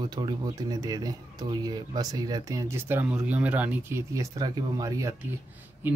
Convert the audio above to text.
थोड़ी बहुत इन्हें दे दें तो ये बस सही रहते हैं। जिस तरह मुर्गियों में रानीखेत थी, इस तरह की बीमारी आती है। इन।